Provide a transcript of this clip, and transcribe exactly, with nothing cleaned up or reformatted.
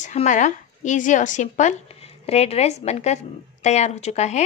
हमारा इजी और simple red rice बनकर तैयार हो चुका है।